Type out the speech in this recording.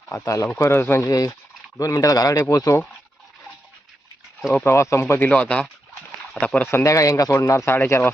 आता लवकरच म्हणजे 2 मिनिटात घराकडे पोहोचू. तो प्रवास संपत दिलो आता. आता परत संध्याकाळी यांका सोडणार 4:30 वाजता.